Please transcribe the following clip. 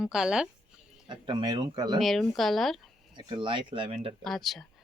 Colour, একটা maroon colour, maroon colour, একটা light lavender colour. আচ্ছা।